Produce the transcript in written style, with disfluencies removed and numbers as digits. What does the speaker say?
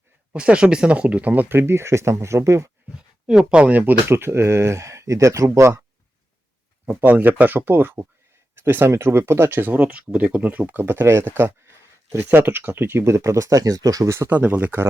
Все, що робиться на ходу. Там Влад прибіг, щось там зробив. Ну і опалення буде тут, іде труба опалення для першого поверху. З тої самої труби подачі, звороточка буде як одна трубка. Батарея така тридцяточка, тут її буде предостатньо за те, що висота невелика.